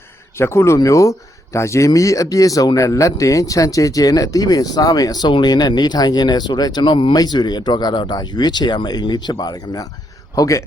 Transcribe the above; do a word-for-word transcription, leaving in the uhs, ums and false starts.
ယခုလိုမျိုးဒါရေမီးအပြည့်စုံနဲ့လက်တင်ခြံကျယ်ကျယ်နဲ့အသီးပင်စားပင်အစုံလင်နဲ့နေထိုင်ချင်တယ်ဆိုတော့ကျွန်တော်မိတ်ဆွေတွေအတွက်ကတော့ဒါရွေးချယ်ရမယ့်အိမ်လေးဖြစ်ပါတယ်ခင်ဗျဟုတ်ကဲ့။